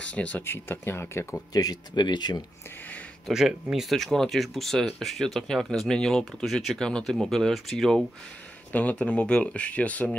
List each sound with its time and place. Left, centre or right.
0.0 s speech: centre
0.4 s speech: left
1.5 s speech: left
3.3 s speech: centre
8.7 s speech: centre